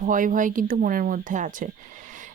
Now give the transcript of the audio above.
ভয় ভয় কিন্তু মনের মধ্যে আছে।